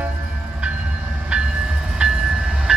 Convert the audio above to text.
(no speech)